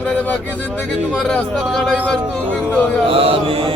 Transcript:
বাকি জিন্দেগি তোমার রাস্তাত কাটাইবার তৌফিক দাও, ইয়া আল্লাহ।